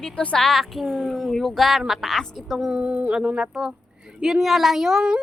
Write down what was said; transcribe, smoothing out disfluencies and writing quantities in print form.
Dito sa aking lugar, mataas itong ano na to. Yun nga lang yung